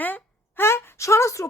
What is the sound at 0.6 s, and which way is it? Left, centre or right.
Speech, left.